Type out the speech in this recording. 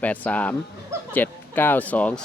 83792